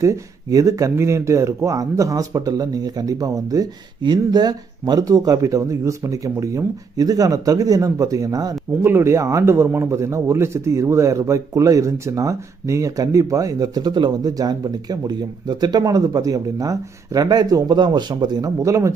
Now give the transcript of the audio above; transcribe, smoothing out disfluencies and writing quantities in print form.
எது கன்வீனியண்ட்டாக இருக்கோ அந்த ஹாஸ்பிட்டலில் நீங்கள் கண்டிப்பாக வந்து இந்த மருத்துவ காப்பீட்டை வந்து யூஸ் பண்ணிக்க முடியும். இதுக்கான தகுதி என்னன்னு பார்த்தீங்கன்னா, உங்களுடைய ஆண்டு வருமானம் பார்த்தீங்கன்னா 1,20,000 ரூபாய்க்குள்ளே இருந்துச்சுன்னா நீங்கள் கண்டிப்பாக இந்த திட்டத்தில் வந்து ஜாயின் பண்ணிக்க முடியும். இந்த திட்டமானது பார்த்தீங்க அப்படின்னா 2009ஆம் வருஷம் பார்த்தீங்கன்னா முதலமைச்சர்.